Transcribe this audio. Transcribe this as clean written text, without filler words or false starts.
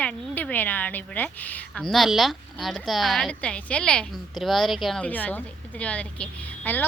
രണ്ട് പേരാണ് ഇവിടെ. ഇന്നല്ല, അടുത്ത ആഴ്ച അല്ലേ? തിരുവാതിരയ്ക്കാണ് ഉത്സവം. തിരുവാതിരയ്ക്ക് അതിനുള്ള.